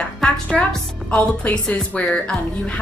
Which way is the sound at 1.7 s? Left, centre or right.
Centre.